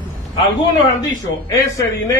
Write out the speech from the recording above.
Algunos han dicho, ese dinero.